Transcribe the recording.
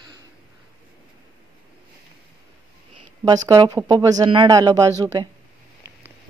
बस करो फुप्पो, वजन ना डालो बाजू पे।